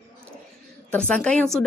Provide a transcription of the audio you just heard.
Tersangka yang sudah